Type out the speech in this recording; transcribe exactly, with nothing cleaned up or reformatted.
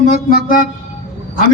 मत मागतात. आम्ही.